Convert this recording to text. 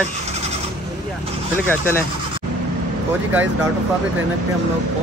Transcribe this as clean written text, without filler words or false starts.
मिल गया, चलें। तो जी गाइस, डॉक्टर साहब के क्लिनिक पे हम लोग।